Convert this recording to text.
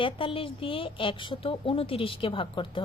43 দিয়ে 129কে ভাগ করতে।